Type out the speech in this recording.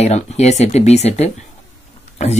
A set B set.